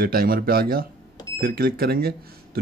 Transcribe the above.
Timer पे आ गया, फिर क्लिक करेंगे तो।